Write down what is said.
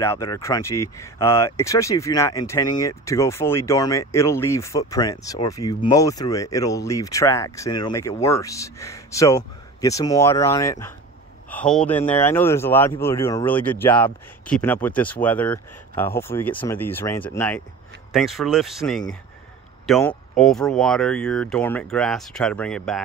Out that are crunchy, especially if you're not intending it to go fully dormant, it'll leave footprints, or if you mow through it, it'll leave tracks and it'll make it worse. So get some water on it, hold in there. I know there's a lot of people who are doing a really good job keeping up with this weather. Hopefully we get some of these rains at night. Thanks for listening. Don't overwater your dormant grass to try to bring it back.